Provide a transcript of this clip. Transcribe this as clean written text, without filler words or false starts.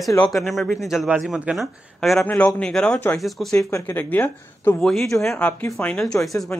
ऐसे लॉक करने में भी इतनी जल्दबाजी मत करना। अगर आपने लॉक नहीं करा और चॉइसेस को सेव करके रख दिया तो वही जो है आपकी फाइनल चॉइसेस बन।